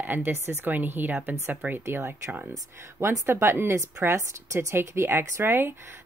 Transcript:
And this is going to heat up and separate the electrons. Once the button is pressed to take the X-ray,